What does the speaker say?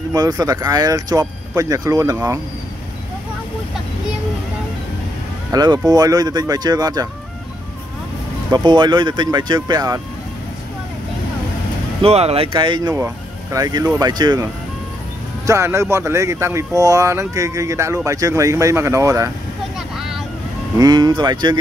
មើលសុទ្ធតែក្អែលជាប់ពេញតែខ្លួនទាំងអស់ មួយទឹកលៀងទៅ ឥឡូវបើពូឲ្យលុយទៅទិញស្បែកជើងអត់ចាបើពូឲ្យលុយទៅទិញស្បែកជើងពាក់អត់នោះអាកន្លែងកែងនោះកន្លែងគេលក់ស្បែកជើងចុះអានៅមាត់ទន្លេគេតាំងពីពណ៌ហ្នឹងគេដាក់លក់ស្បែកជើងក្មេងៗមកកណោតា ឃើញតែអាវ ស្បែកជើង។